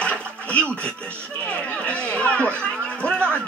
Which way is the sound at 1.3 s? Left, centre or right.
Left.